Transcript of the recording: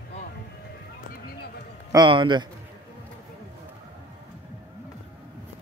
अ दे।